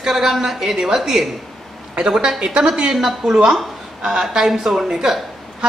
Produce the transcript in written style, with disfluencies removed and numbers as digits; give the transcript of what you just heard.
කරගන්න ඒ දේවල් තියෙන්නේ. එතකොට එතන තියෙන්නත් පුළුවන් ටයිම් සෝන් එක.